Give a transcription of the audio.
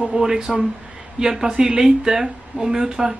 För att liksom hjälpa till lite och motverka.